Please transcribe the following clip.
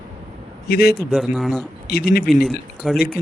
ഇതേ തുടർന്നാണ് ഇതിന് പിന്നിൽ കളിക്കുന്ന.